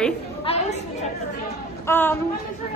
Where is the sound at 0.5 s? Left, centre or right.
Centre.